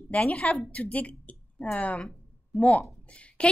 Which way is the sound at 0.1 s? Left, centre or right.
Left.